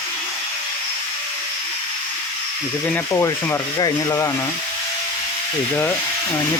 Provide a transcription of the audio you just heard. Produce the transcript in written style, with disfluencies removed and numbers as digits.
ഇത് പിന്നെ polishing work കഴിഞ്ഞുള്ളതാണ്. ഇത് ഇനി.